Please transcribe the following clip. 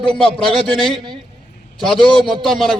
కుటుంబ ప్రగతిని, చదువు మొత్తం మన.